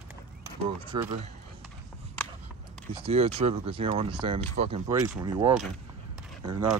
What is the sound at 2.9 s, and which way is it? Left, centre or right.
Speech, centre.